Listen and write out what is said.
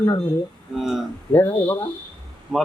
మరి లేదా ఇవ్వరా?